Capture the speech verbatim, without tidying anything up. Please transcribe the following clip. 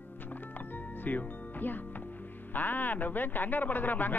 See you. Yeah. ఆ, నువ్వేం కంగారు పడకురా బంగారు.